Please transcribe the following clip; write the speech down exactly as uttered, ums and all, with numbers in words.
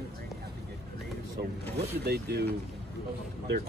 So what did they do? Their